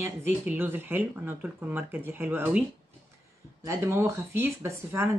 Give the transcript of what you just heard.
زيت اللوز الحلو، أنا قلت لكم الماركة دي حلوة قوي، على قد ما هو خفيف بس فعلا.